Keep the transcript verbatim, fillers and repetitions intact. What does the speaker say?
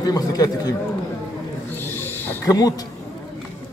מחזיקי התיקים. הכמות.